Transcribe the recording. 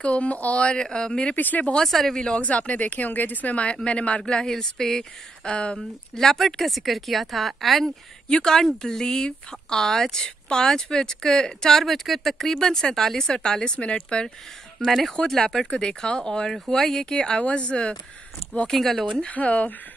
और मेरे पिछले बहुत सारे व्लॉग्स आपने देखे होंगे जिसमें मैंने मार्गला हिल्स पे लेपर्ड का जिक्र किया था। And you can't believe आज 4 बजकर तकरीबन 47-48 मिनट पर मैंने खुद लेपर्ड को देखा। और हुआ ये कि I was walking alone.